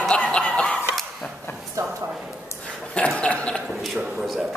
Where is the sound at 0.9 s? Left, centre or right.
Centre.